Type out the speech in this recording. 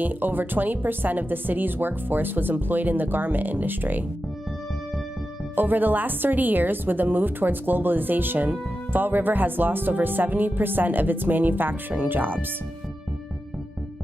Over 20% of the city's workforce was employed in the garment industry. Over the last 30 years, with a move towards globalization, Fall River has lost over 70% of its manufacturing jobs.